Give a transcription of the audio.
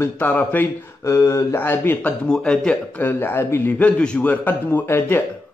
الطرفين. اللاعبين قدموا أداء، اللاعبين les 22 joueurs قدموا أداء.